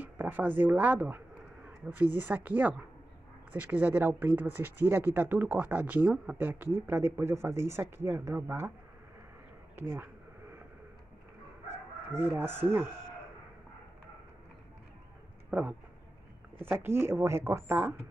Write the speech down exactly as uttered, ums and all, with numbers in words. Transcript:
Pra fazer o lado, ó, eu fiz isso aqui, ó. Se vocês quiserem tirar o print, vocês tiram. Aqui tá tudo cortadinho até aqui, pra depois eu fazer isso aqui, ó, dobrar. Aqui, ó. Virar assim, ó. Pronto. Esse aqui eu vou recortar.